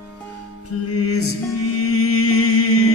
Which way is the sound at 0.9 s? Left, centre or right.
Left.